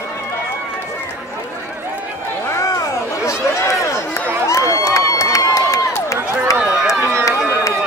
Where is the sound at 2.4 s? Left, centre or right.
Left.